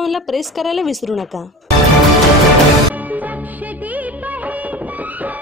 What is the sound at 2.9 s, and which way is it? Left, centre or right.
Music of bollywood, right.